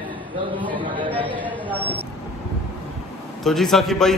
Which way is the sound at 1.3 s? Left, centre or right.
Centre.